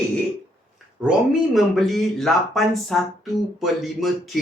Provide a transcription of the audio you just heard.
Romi membeli 8 1/5.